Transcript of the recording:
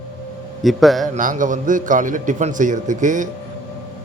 இப்போ நாங்கள் வந்து காலையில் டிஃபன் செய்கிறதுக்கு.